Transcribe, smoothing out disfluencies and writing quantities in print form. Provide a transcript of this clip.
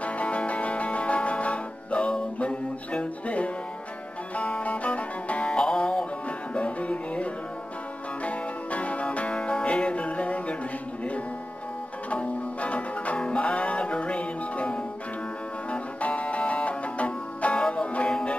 The moon stood still on a blueberry hill. It lingered until my dreams came true. The wind.